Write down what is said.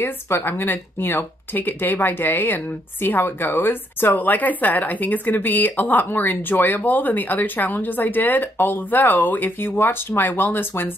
But I'm gonna, you know, take it day by day and see how it goes. So like I said, I think it's gonna be a lot more enjoyable than the other challenges I did. Although if you watched my Wellness Wednesday